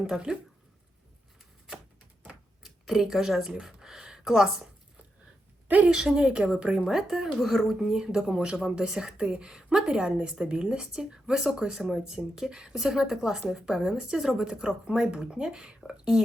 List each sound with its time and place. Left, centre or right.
0.1 s speech: centre
2.6 s speech: centre
5.9 s speech: centre
6.8 s speech: centre